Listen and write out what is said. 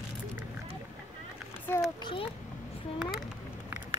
Ist das okay? Schwimmen?